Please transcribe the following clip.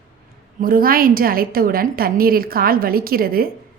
முருகா என்று அழைத்தவுடன் தண்ணீரில் கால் வலிக்கிறது.